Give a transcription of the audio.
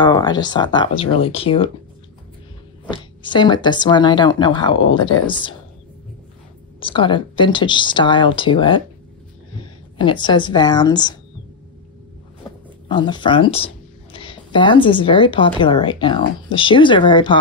I just thought that was really cute. Same with this one. I don't know how old it is. It's got a vintage style to it. And it says Vans on the front. Vans is very popular right now. The shoes are very popular.